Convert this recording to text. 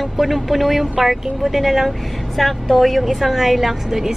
Punong-puno yung parking. Buti na lang sakto yung isang Hilux doon is